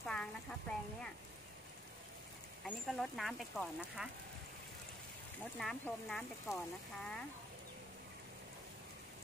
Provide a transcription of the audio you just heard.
ฟางนะคะ แปลงเนี้ย อันนี้ก็รดน้ำไปก่อนนะคะ รดน้ำพรมน้ำไปก่อนนะคะ